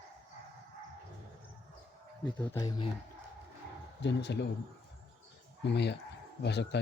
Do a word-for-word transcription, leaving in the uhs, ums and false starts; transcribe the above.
Dito tayo ngayon. Diyan sa loob. Mamaya, pasok tayo.